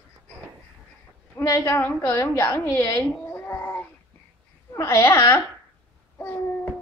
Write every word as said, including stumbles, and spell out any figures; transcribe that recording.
Nay sao không cười không giỡn gì vậy? Mắc ỉa hả?